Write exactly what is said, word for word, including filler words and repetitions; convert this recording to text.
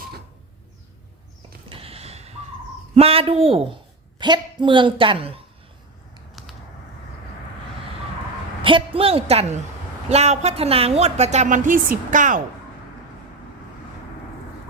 มาดูเพชรเมืองจันทร์ เพชรเมืองจันทร์ลาวพัฒนางวดประจำวันที่ สิบเก้า